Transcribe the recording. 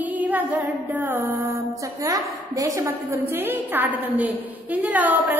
జీవగడ్డ. చక్కగా దేశభక్తి గురించి చాటుతుంది. ఇందులో.